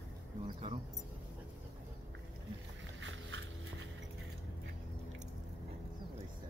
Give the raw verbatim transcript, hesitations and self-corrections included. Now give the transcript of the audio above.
You wanna cuddle? That's not what I said.